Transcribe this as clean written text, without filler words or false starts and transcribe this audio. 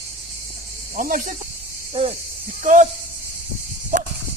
Anlaştık mı? Evet. Dikkat. Bak.